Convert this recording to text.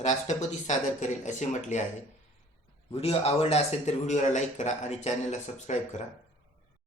राष्ट्रपती सादर करेल असे म्हटले आहे. व्हिडिओ आवडला असेल तर व्हिडिओला लाईक करा आणि चॅनलला सबस्क्राईब करा.